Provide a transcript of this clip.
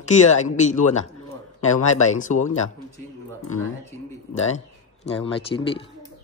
Kia anh bị luôn à? Ngày hôm 27 anh xuống nhỉ? Ừ. Đấy, ngày hôm 29 bị.